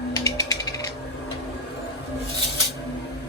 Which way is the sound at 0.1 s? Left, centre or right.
Centre.